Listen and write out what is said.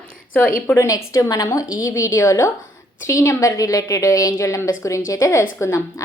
So ఇప్పుడు next మనము ఈ వీడియోలో 3 number related Angel numbers గురించి అయితే తెలుసుకుందాం.